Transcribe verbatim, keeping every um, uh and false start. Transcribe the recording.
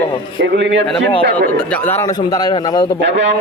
এগুলি নিয়ে চিন্তা করুন। দাঁড়ানোর সময় দাঁড়ায় না আপাতত। এবং।